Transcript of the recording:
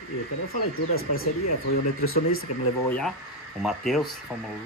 E como eu falei, todas as parcerias, foi o nutricionista que me levou a olhar, o Matheus, fomos.